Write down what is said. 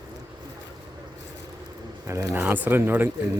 അല്ല, നാസർ എന്നോട്.